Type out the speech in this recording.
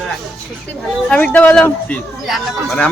আবিরদা বলো। মানে।